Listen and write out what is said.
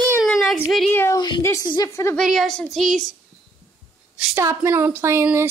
See you in the next video. This is it for the video since he's stopping on playing this.